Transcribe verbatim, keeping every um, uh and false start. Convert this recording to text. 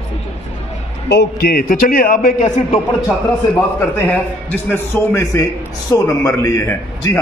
Okay, तो चलिए अब एक ऐसी टॉपर छात्रा से बात करते हैं जिसने सौ में से सौ नंबर लिए हैं। जी हाँ।